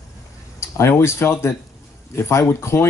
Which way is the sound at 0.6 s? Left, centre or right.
Left.